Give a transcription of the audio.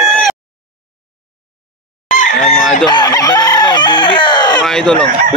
Ayan mga idol, ang ganda ng ano, bulik mga idol oh.